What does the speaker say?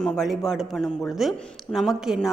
நம்ம வழிபாடு பண்ணும் பொழுது நமக்கு என்ன